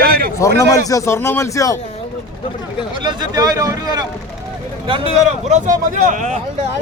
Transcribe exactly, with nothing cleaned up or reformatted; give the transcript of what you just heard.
സ്വർണ്ണ മത്സ്യം, സ്വർണ്ണ മത്സ്യം. ഒരു ലക്ഷത്തി ആയിരം ഒരു തരം, രണ്ട് തരം. പുറസോ മതിയോ?